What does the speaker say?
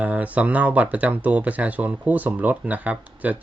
สำเนาบัตรประจำตัวประชาชนคู่สมรสนะครับจะ